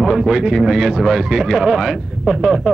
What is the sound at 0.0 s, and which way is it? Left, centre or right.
Speech, centre.